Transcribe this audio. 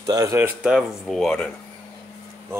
Tää se tämän vuoden. No.